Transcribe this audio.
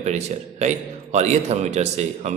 Temperature, right. और ये thermometer से हम